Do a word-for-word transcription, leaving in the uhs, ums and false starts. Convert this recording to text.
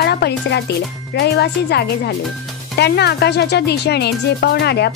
परिसरातील रहिवासी जागे झाले. त्यांना आकाशाच्या दिशेने झेपावणाऱ्या.